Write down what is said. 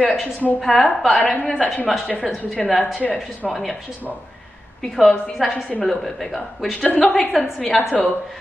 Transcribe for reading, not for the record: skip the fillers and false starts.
Extra small pair, but I don't think there's actually much difference between the 2 extra small and the extra small, because these actually seem a little bit bigger, which does not make sense to me at all.